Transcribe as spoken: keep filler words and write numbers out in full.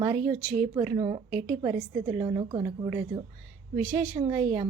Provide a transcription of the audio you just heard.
మరియు చీపురును ఎట్టి పరిస్థితుల్లోనూ కొనకూడదు. విశేషంగా ఈ.